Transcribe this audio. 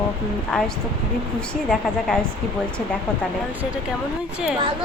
আয়ুষ তো খুবই খুশি। দেখা যাক আয়ুষ কি বলছে, দেখো তাহলে। আয়ুষ, এটা কেমন হয়েছে?